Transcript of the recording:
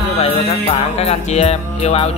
Quý vị và các bạn, các anh chị em yêu ao.